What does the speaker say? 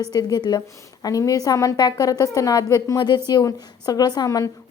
व्यवस्थित घेतलं. आणि मी सामान पॅक करत असताना अद्वैतमध्येच येऊन सगळं सामान.